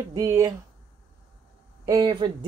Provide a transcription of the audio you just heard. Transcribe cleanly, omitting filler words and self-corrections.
Day, every